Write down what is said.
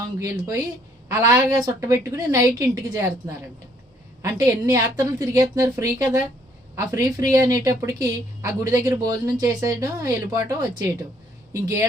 వెళ్ళిపోయి అలాగా చుట్టబెట్టుకుని నైట్ ఇంటికి చేరుతున్నారంట. అంటే ఎన్ని యాత్రలు తిరిగేస్తున్నారు, ఫ్రీ కదా. ఆ ఫ్రీ ఫ్రీ అనేటప్పటికి ఆ గుడి దగ్గర భోజనం చేసేయడం, వెళ్ళిపోవటం, వచ్చేయటం. ఇంకే.